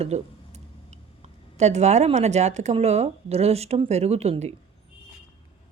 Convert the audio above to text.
తద్వారా మన జాతకంలో దురదృష్టం పెరుగుతుంది.